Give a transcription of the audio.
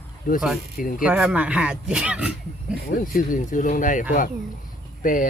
ดู4 417 คอยมาหาเจ็ด โอ้ยซื้อขึ้นซื้อลงได้เพราะว่าแป